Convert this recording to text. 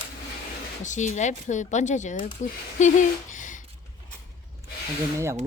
Tab sis lawv plhws pob ntseg tseem pw.